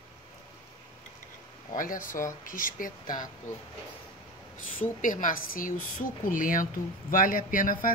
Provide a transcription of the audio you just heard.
Olha só que espetáculo. Super macio, suculento, vale a pena fazer.